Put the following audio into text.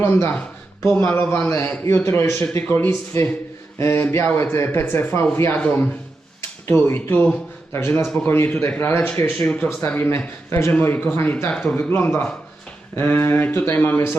Wygląda pomalowane. Jutro jeszcze tylko listwy białe, te PCV wjadą tu i tu. Także na spokojnie tutaj praleczkę jeszcze jutro wstawimy. Także moi kochani, tak to wygląda. Tutaj mamy sobie.